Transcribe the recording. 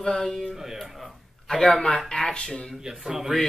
Value. Oh yeah. I got my action for real.